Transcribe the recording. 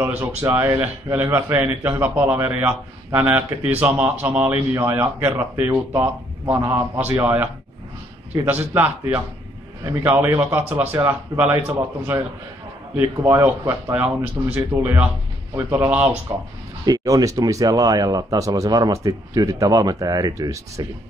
Mahdollisuuksia. Eilen hyvät treenit ja hyvä palaveri ja tänään jatkettiin samaa linjaa ja kerrattiin uutta vanhaa asiaa ja siitä sitten lähti ja ei mikä oli ilo katsella siellä hyvällä itseluottamuksella liikkuvaa joukkuetta ja onnistumisia tuli ja oli todella hauskaa. Onnistumisia laajalla tasolla, se varmasti tyydyttää valmentajaa erityisesti sekin.